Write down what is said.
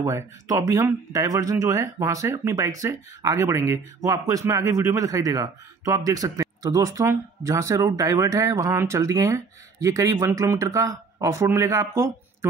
हुआ है। तो अभी हम डाइवर्जन जो है वहाँ से अपनी बाइक से आगे बढ़ेंगे, वो आपको इसमें आगे वीडियो में दिखाई देगा, तो आप देख सकते हैं। तो दोस्तों जहाँ से रोड डाइवर्ट है वहाँ हम चल दिए हैं। ये करीब 1 किलोमीटर का ऑफ रोड मिलेगा आपको।